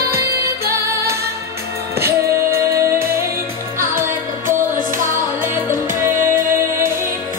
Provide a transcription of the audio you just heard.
Pain. I let the bullets fly, let them rain.